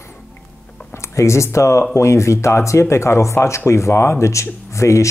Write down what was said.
Există o invitație pe care o faci cuiva, deci vei ieși.